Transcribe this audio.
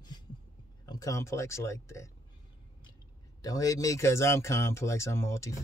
I'm complex like that. Don't hate me because I'm complex. I'm multi.